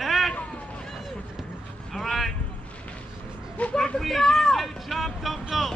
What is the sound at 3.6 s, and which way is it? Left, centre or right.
Speech, left.